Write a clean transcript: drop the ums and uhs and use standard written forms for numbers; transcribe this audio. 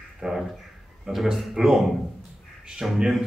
Tak? Natomiast plon ściągnięty